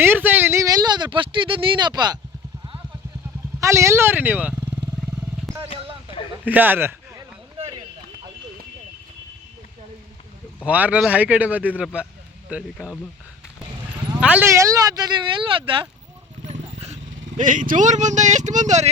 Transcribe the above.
ನೀರು ಸೈಲಿ ನೀವು ಎಲ್ಲೋದ್ರೆ ಫಸ್ಟ್ ಇದ್ದದ್ದು ನೀನಪ್ಪ. ಅಲ್ಲಿ ಎಲ್ಲೋರಿ ನೀವು? ಯಾರ ವಾರನೆಲ್ಲ ಹೈ ಕಡೆ ಬಂದಿದ್ರಪ್ಪ. ತಡಿ ಕಾಮ. ಅಲ್ಲಿ ಎಲ್ಲೋ ಅದ್ದ ನೀವು ಎಲ್ಲೋ ಅದ್ದ? ಚೂರು ಮುಂದೆ ಎಷ್ಟು ಮುಂದವ್ರಿ?